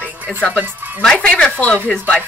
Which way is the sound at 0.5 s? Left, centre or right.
Right.